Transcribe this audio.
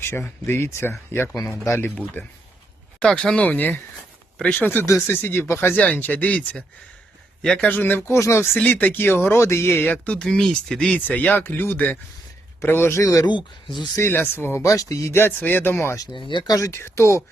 Що дивіться, як воно далі буде. Так, шановні, прийшов тут до сусідів похазяйничать, дивіться. Я кажу, не в кожного в селі такі огороди є, як тут в місті. Дивіться, як люди приложили рук, зусилля свого, бачите, їдять своє домашнє. Як кажуть, хто